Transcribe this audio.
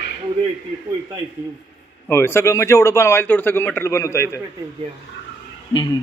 पुरे येते, कोयता येते. होय, सगळं मग जेवढं बनवायला तेवढं सगळं मटेरियल बनवता येतं. पेटे द्या. हम्म.